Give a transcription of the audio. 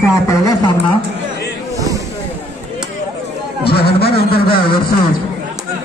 पहिला सामना जय हनुमान अंतरगाव वर्सेस.